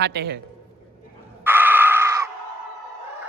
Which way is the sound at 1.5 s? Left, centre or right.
Centre.